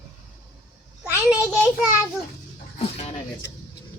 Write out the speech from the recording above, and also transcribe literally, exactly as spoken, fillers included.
काय नाही घ्यायचं अजून. काय नाही घ्यायचं.